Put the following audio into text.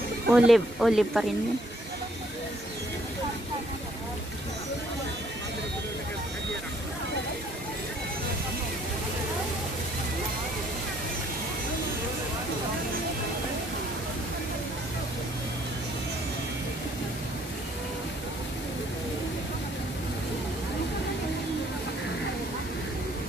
Olive, olive pa rin yan.